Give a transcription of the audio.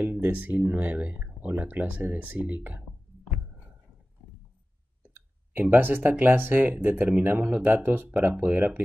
El decil 9 o la clase decílica. En base a esta clase determinamos los datos para poder aplicar.